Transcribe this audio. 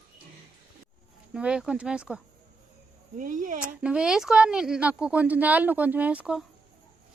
నువ్వే కొంచెం వేసుకో. నువ్వు వేసుకో, నాకు కొంచెం చాలు, నువ్వు కొంచెం వేసుకో.